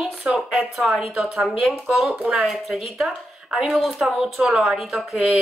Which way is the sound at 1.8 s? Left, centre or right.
Right.